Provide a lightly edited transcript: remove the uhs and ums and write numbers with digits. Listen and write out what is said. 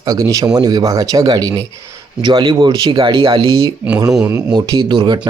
अग्निशमन विभागाच्या गाडीने. जॉली बोर्डची गाडी आली म्हणून मोठी दुर्घटना.